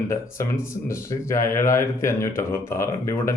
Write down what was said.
Cements industry 7566. Dividend.